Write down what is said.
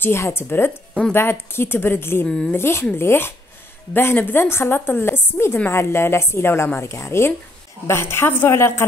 جهة تبرد، ومن بعد كي تبرد لي مليح مليح باه نبدا نخلط السميد مع العسيله ولا مارغرين باه تحافظوا على.